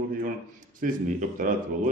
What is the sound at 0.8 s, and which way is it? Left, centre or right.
Speech, right.